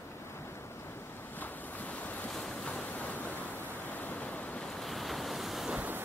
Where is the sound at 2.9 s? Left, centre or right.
Left.